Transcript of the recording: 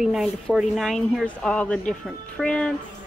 39 to 49. Here's all the different prints.